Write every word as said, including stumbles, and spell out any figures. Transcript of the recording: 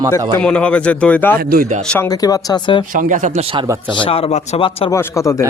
দেখতে মনে হবে যে দুই দাঁত। হ্যাঁ, দুই দাঁত। সঙ্গে কি বাচ্চা আছে? সঙ্গে আছে আপনার ষাঁড় বাচ্চা ভাই। ষাঁড় বাচ্চা। বাচ্চার বয়স কত দিন?